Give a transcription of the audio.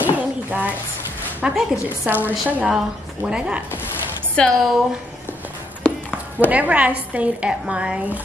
And he got my packages. So I want to show y'all what I got. So whenever I stayed at my